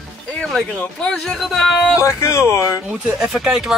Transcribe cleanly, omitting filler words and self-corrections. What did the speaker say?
Ik heb lekker een plasje gedaan. Lekker hoor. We moeten even kijken waar